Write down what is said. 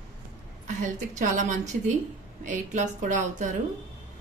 హెల్త్కి చాలా మంచిది, వెయిట్ లాస్ కూడా అవుతారు.